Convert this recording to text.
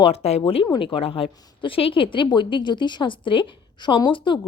বর্তায় বলেই মনে করা হয়। তো সেই ক্ষেত্রে বৈদিক জ্যোতিষশাস্ত্রে সমস্ত